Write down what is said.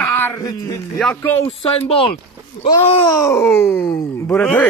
Jako Usain Bolt. Oh! Bude.